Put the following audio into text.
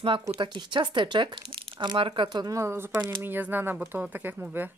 Smaku takich ciasteczek, a marka to no, zupełnie mi nieznana, bo to tak jak mówię,